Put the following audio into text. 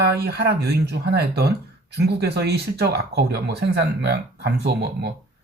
하락 요인 중 하나였던 중국에서의 실적 악화 우려, 뭐 생산량 감소, 뭐.